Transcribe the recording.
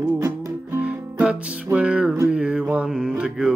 That's where we want to go.